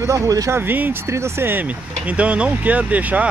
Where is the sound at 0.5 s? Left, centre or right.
Right.